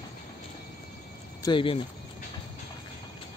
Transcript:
Sí, ahí viene.